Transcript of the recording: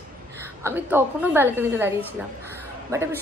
আমি তখনও ব্যালকনিতে দাঁড়িয়েছিলাম, বাট আমি।